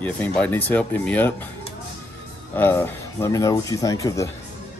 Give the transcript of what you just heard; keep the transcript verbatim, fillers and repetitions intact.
Yeah, if anybody needs help, hit me up. Uh, let me know what you think of the